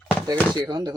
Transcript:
দেখাচ্ছি এখন দেখুন।